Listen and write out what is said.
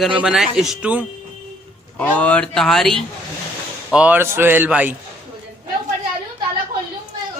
घर में बना है स्टू और तहारी और सुहेल भाई। मैं ऊपर जा रही हूँ, ताला खोल रही हूँ मैं।